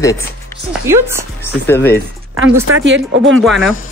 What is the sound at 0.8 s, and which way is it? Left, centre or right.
Speech, centre.